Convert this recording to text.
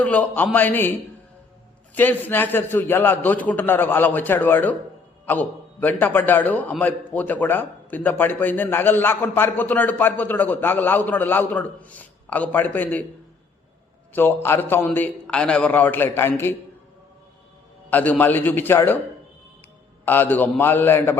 లో అమ్మాయిని chain snatchers ఎలా దోచుకుంటున్నారో అలా వచ్చాడు వాడు. అగో వెంట పడ్డాడు. అమ్మాయి పోతే కూడా కింద పడిపోయింది. నగలు లాక్కొని పారిపోతున్నాడు. అగో నగలు లాగుతున్నాడు, అగో పడిపోయింది. సో అరుస్తూ ఉంది, ఆయన ఎవరు రావట్లేదు టైంకి. అది మళ్ళీ చూపించాడు. అదిగో మళ్ళీ వెంట.